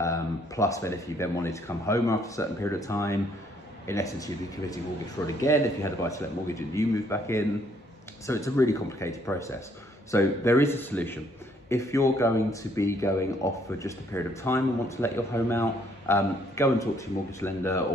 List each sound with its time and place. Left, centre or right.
0.0 s speech: centre